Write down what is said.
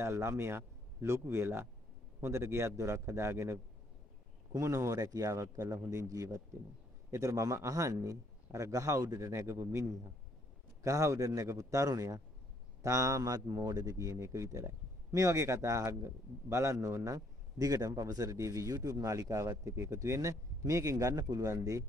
ළමයා ලොකු වෙලා හොඳට ගෙයක් දොරක් හදාගෙන කුමන හෝ රැකියාවක් කරලා හොඳින් ජීවත් වෙනවා. ඒතර මම අහන්නේ අර ගහ උඩට නැගපු මිනිහා, ගහ උඩට නැගපු තරුණයා තාමත් මෝඩද කියන එක විතරයි. මේ වගේ කතා බලන්න ඕන නම් දිගටම පබසර TV YouTube නාලිකාවත් එක්ක එකතු වෙන්න. මේකෙන් ගන්න පුළුවන් දේ.